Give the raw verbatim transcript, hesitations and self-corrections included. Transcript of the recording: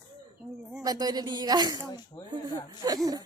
ไปตัวดีๆกัน